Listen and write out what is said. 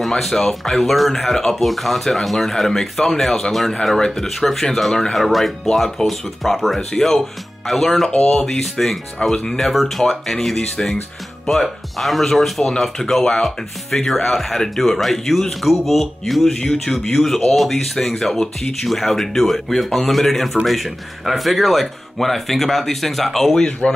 For myself, I learned how to upload content, I learned how to make thumbnails, I learned how to write the descriptions, I learned how to write blog posts with proper SEO. I learned all these things. I was never taught any of these things, but I'm resourceful enough to go out and figure out how to do it, right? Use Google, use YouTube, use all these things that will teach you how to do it. We have unlimited information. And I figure, like, when I think about these things, I always run